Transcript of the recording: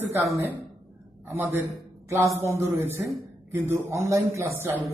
কারণে আমাদের ক্লাস বন্ধ রয়েছে, কিন্তু অনলাইন ক্লাস চালু।